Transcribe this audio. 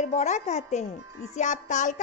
बड़ा कहते हैं। इसे आप ताल।